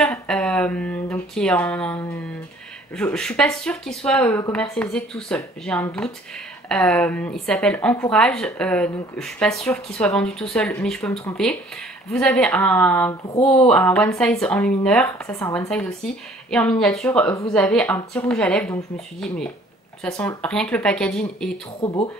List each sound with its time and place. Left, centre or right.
0.0 s speech: centre
13.3 s speech: left
13.7 s speech: centre
21.8 s speech: centre